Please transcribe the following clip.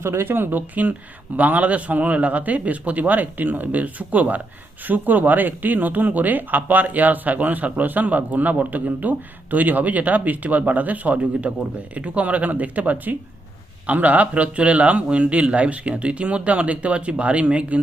রয়েছে এবং দক্ষিণ বাংলাদেশ সংলগ্ন এলাকাতে বৃহস্পতিবার একটি শুক্রবার একটি নতুন করে আপার air cyclonic circulation বা ঘূর্ণাবর্ত কিন্তু তৈরি হবে, যেটা বৃষ্টিপাত বাড়াতে সহযোগিতা করবে। এটুকু আমরা এখানে দেখতে পাচ্ছি। আমরা ফেরত চলে এলাম উইন্ডির লাইভ স্ক্রিনে। তো ইতিমধ্যে আমরা দেখতে পাচ্ছি ভারী মেঘ কিন্তু।